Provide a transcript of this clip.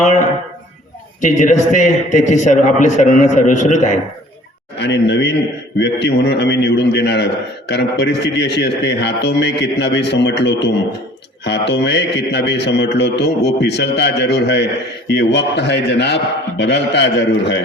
चे जे रस्ते त्याचे सर्व आपले सर्वांना सर्वश्रुत आहेत. आणि नवीन व्यक्ती म्हणून आम्ही निवडून देणार आहोत, कारण परिस्थिती अशी असते, हाथों में कितना भी समेट लो तुम, हाथों में कितना भी समेट लो तुम, वो फिसलता जरूर है. ये वक्त है जनाब, बदलता जरूर है.